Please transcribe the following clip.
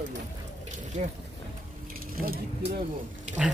Thank you.